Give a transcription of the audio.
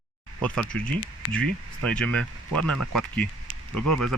Po otwarciu drzwi znajdziemy ładne nakładki progowe.